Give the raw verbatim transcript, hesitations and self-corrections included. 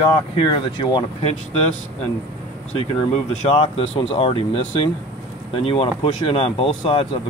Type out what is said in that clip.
Shock here that you want to pinch this and so you can remove the shock. This one's already missing. Then you want to push in on both sides of the